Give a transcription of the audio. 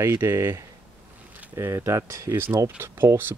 That is not possible.